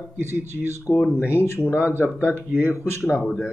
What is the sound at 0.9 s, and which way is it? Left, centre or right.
Speech, left.